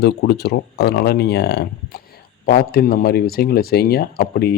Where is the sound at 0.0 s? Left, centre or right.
Left.